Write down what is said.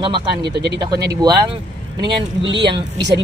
Nggak makan gitu. Jadi takutnya dibuang, mendingan beli yang bisa.